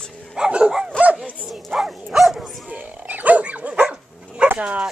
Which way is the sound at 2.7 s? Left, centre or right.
Right.